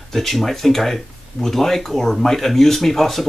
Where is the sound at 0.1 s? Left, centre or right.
Centre.